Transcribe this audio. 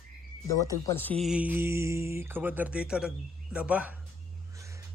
Dumating pala si Commander dito, naglaba.